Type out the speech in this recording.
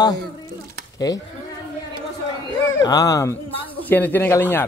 ¿Qué? Ah, tiene que alinear.